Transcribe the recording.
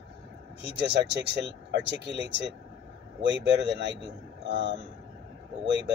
He just articulates it way better than I do. Way better.